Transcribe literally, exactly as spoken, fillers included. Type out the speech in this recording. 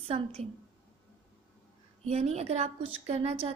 something, यानी अगर आप कुछ करना चाहते।